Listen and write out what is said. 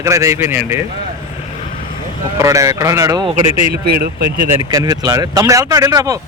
దగ్గర అయితే అయిపోయినాయండి. ఒక్కరోడు ఎక్కడ ఉన్నాడు, ఒకడు ఇటు వెళ్ళిపోయాడు, పంచేదానికి కనిపించలాడు. తమ్ముడు వెళ్తాడు, వెళ్ళరా పో.